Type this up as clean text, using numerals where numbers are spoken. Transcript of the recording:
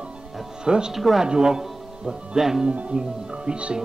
At first gradual, but then increasing.